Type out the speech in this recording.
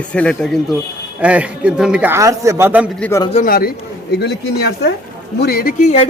ছেলেটা কিন্তু কিন্তু নাকি আসছে বাদাম বিক্রি করার জন্য, আর এগুলি কিনে আসছে মুড়ি। এটা কি?